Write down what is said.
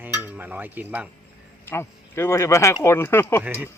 ให้หมาน้อยกินบ้าง เอ้าคิดว่าจะไปให้คน